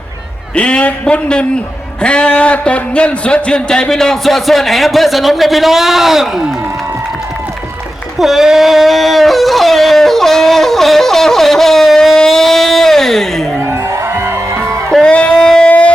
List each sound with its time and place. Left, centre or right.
0.5 s a man's voice: centre
8.2 s a sound: centre
13.6 s music: right
14.7 s music: centre